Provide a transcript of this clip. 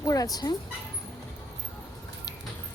পুকুর আছে।